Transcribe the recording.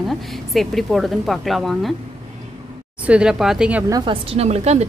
So எப்படி போடுறதுன்னு பார்க்கலாம் வாங்க. ஸோ இதில் பார்த்தீங்க அப்படின்னா ஃபஸ்ட்டு நம்மளுக்கு அந்த